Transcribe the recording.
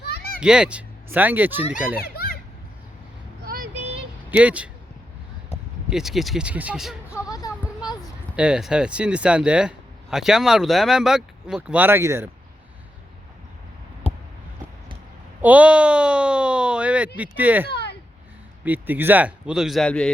Geç. Sen geç şimdi kaleye. Gol değil. Geç. Geç geç geç geç geç. Bakın havadan vurmaz. Evet. Şimdi sen de. Hakem var burada. Hemen bak. Bak VAR'a giderim. Oo evet, bitti. Bitti. Güzel. Bu da güzel bir